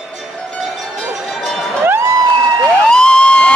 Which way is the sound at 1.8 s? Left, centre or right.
Right.